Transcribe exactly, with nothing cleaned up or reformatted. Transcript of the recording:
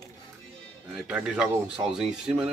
Aí pega e joga um salzinho em cima, né?